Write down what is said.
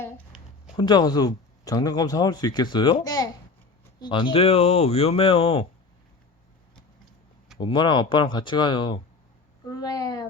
혼자 가서 장난감 사올 수 있겠어요? 네. 안 돼요. 위험해요. 엄마랑 아빠랑 같이 가요. 엄마랑.